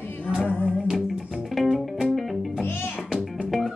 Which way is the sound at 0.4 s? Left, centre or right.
Left.